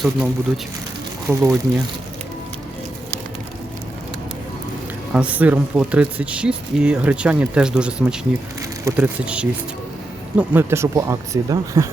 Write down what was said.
Все одно будуть холодні. А з сиром по 36 і гречані теж дуже смачні по 36. Ну, ми те, що по акції, да?